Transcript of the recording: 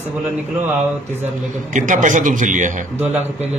से बोला निकलो आओ 30,000 लेके। कितना पैसा तुमसे लिया है? 2 लाख रुपए।